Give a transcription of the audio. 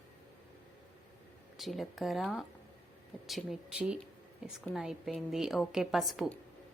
జీలకర్ర, పచ్చిమిర్చి వేసుకున్న అయిపోయింది. ఓకే, పసుపు.